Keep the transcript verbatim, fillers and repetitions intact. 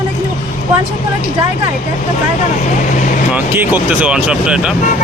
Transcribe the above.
এখানে one shop করার কি জায়গা? এটা একটা জায়গা না তো। হ্যাঁ, কে করতেছে ওয়ান শপটা এটা?